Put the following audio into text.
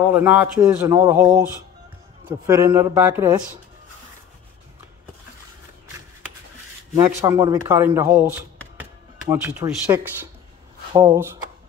All the notches and all the holes to fit into the back of this. Next, I'm going to be cutting the holes, 1, 2, 3, 6 holes.